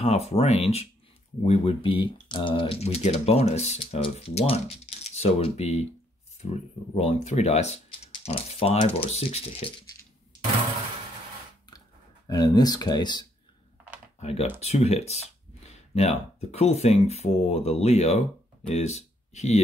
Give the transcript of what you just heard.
Half range, we would be, we get a bonus of 1. So it would be rolling 3 dice on a 5 or a 6 to hit. And in this case, I got 2 hits. Now, the cool thing for the Leo is he